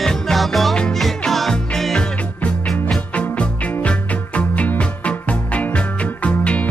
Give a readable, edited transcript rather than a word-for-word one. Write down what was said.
In a monkey army.